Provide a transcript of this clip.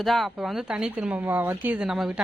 அப்போ வந்து தண்ணி திரும்ப வத்திடுது நம்ம விட்டு.